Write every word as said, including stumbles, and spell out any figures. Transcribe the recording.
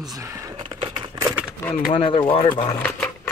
And one other water bottle.